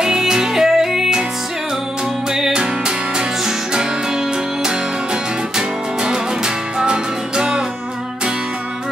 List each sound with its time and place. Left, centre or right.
0.0 s music: centre
2.3 s music: centre
5.6 s music: centre